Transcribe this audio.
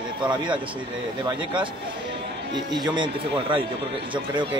De toda la vida, yo soy de Vallecas y yo me identifico con el Rayo. Yo creo que